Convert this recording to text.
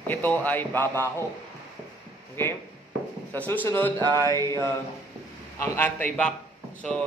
Ito ay babaho. Okay? Sa susunod ay ang anti-bac. So,